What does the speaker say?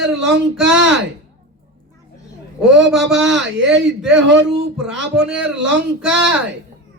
লঙ্কায়, ও বাবা, এই দেহরূপ রাবণের লঙ্কায়।